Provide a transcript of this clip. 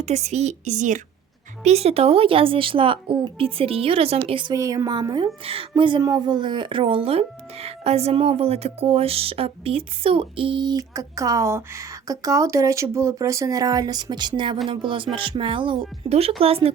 Свій зір. Після того я зайшла у піцерію разом із своєю мамою. Ми замовили роли, замовили також піцу і какао. Какао, до речі, було просто нереально смачне, воно було з маршмеллоу. Дуже класний.